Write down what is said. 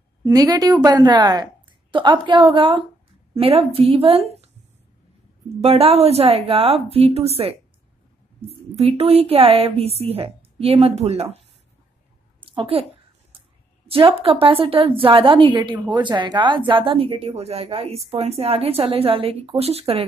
Negative बन रहा है। तो अब क्या होगा, मेरा V1 बड़ा हो जाएगा V2 से। V2 ही क्या है, VC है, ये मत भूलना। ओके, जब कैपेसिटर ज्यादा निगेटिव हो जाएगा, ज्यादा निगेटिव हो जाएगा, इस पॉइंट से आगे चले जाने की कोशिश करेगा।